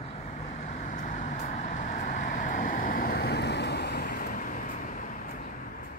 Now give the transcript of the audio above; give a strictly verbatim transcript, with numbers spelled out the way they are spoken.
(no speech)